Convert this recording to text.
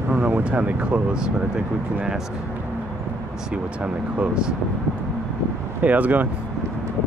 I don't know what time they close, but I think we can ask and see what time they close. Hey, how's it going?